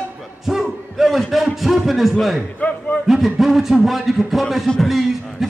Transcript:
Truth. There is no truth in this land. You can do what you want. You can come as you please. You